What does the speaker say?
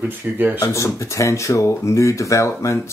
Good few guests. And some potential new developments.